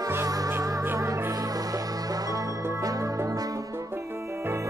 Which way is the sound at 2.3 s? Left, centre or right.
Right.